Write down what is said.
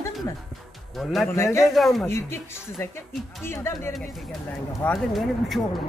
Qo'llab keldingiz hammasi. Erkak kishisiz aka, 2 yildan beri Kelganlarga hozir meni 3 o'g'lim.